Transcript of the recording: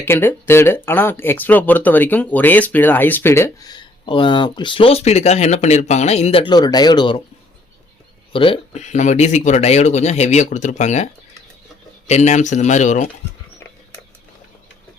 Second, third. ஆனால் எக்ஸ்ப்ரோ பொறுத்த வரைக்கும் ஒரே ஸ்பீடு தான், high speed. Slow ஸ்பீடுக்காக என்ன பண்ணியிருப்பாங்கன்னா, இந்த இடத்துல ஒரு டயோடு வரும். ஒரு நம்ம டிசிக்கு போகிற டயோடு கொஞ்சம் ஹெவியாக கொடுத்துருப்பாங்க. 10 ஆம்ஸ் இந்த மாதிரி வரும்.